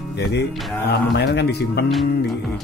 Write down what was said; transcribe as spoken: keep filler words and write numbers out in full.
Jadi Ya. uh, mainan kan disimpan di.